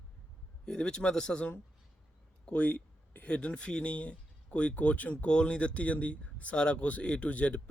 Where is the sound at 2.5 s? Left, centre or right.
Left.